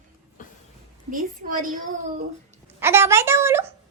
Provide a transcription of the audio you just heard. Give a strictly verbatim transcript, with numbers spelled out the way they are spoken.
This for you. આ દબાઈ દઉં ઓલું.